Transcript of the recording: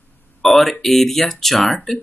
or area chart.